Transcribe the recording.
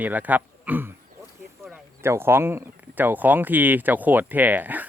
นี่แหละครับ เจ้าของที่เจ้าโคตรแท้